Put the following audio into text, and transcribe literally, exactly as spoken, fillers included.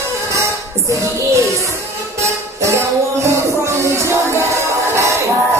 Ziggy X. I got one more problem with you, girl. Hey.